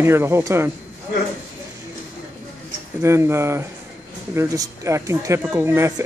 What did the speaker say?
Here the whole time. And then they're just acting typical meth.